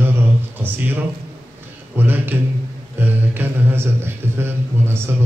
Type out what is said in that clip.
زيارة قصيرة، ولكن كان هذا الاحتفال مناسبة.